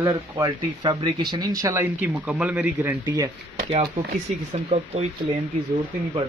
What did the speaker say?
Colour, quality, fabrication, इंशाल्लाह इनकी मुकम्मल मेरी गारंटी है कि आपको किसी किस्म का कोई क्लेम की जरूरत ही नहीं पड़नी।